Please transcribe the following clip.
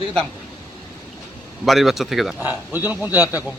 থেকে দাম কম। বাড়ির বাচ্চা থেকে দাম। হ্যাঁ, ওই জন্য 50,000 টাকা কম।